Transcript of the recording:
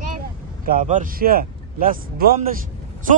کابر شه. لس دوم نش. څو.